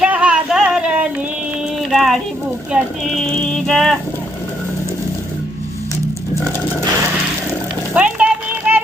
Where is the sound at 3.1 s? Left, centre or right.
Centre.